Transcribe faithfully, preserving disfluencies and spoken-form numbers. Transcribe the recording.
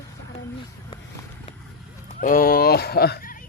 Oh.